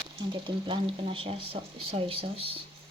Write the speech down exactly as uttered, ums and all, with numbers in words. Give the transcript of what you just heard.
Ayan, titimplahan ko na siya so, soy sauce.